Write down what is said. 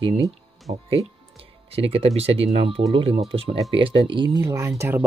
Sini, oke. Di sini kita bisa di 60, 59 fps dan ini lancar.